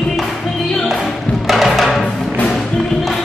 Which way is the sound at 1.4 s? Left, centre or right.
Centre.